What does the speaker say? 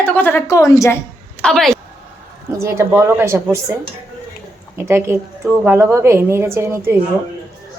এত কথাটা কোন যায় আবার। এই যে এটা বলক এসে পড়ছে, এটাকে একটু ভালোভাবে নেড়ে চেড়ে নিতে হইব।